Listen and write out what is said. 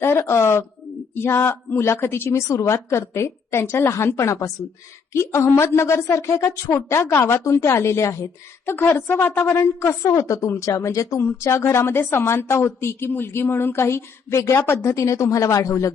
तर ह्या मुलाखतीची मी सुरुवात करते त्यांच्या लहानपणापासून, की अहमदनगर सारख्या एका छोट्या गावातून ते आलेले आहेत. तर घरचं वातावरण कसं होतं तुमच्या, म्हणजे तुमच्या घरामध्ये समानता होती की मुलगी म्हणून काही वेगळ्या पद्धतीने तुम्हाला वाढवलं?